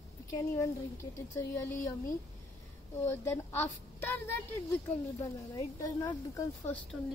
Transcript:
You can even drink it. It's really yummy. Then after that it becomes banana. It does not become first only.